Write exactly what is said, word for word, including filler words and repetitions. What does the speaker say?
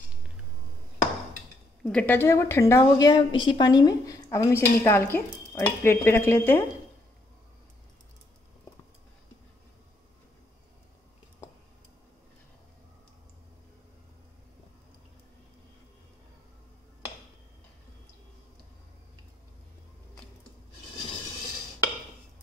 गट्टा जो है वो ठंडा हो गया है इसी पानी में। अब हम इसे निकाल के और एक प्लेट पे रख लेते हैं।